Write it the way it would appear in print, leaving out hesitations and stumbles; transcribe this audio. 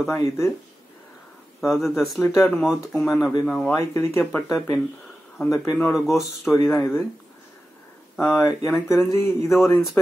தான் இது. அதாவது த ஸ்லிட்டட் மவுத் உமன் அப்படின்னா வாய் கிழிக்கப்பட்ட பெண், அந்த பெண்ணோட கோஸ்ட் ஸ்டோரி தான் இது. எனக்கு தெரிஞ்சு இதை ஒரு இன்ஸ்பயர்.